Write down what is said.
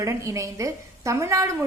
இணைந்து தமிழ்நாடு.